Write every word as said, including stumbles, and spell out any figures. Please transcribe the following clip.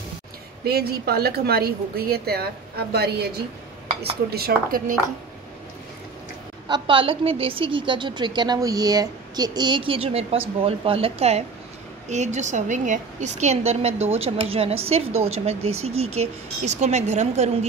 ले जी, पालक हमारी हो गई है तैयार। अब बारी है जी इसको डिश आउट करने की। अब पालक में देसी घी का जो ट्रिक है ना वो ये है कि एक ये जो मेरे पास बॉल पालक का है, एक जो सर्विंग है, इसके अंदर मैं दो चम्मच जो है ना, सिर्फ दो चम्मच देसी घी के, इसको मैं गर्म करूँगी।